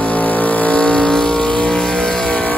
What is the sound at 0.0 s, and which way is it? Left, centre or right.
Vehicle, left.